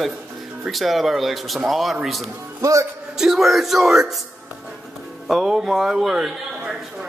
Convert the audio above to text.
Freaks out about her legs for some odd reason. Look, she's wearing shorts! Oh my word. I don't wear shorts.